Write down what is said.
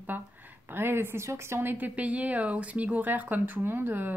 Pas. Après, c'est sûr que si on était payé au SMIG horaire comme tout le monde,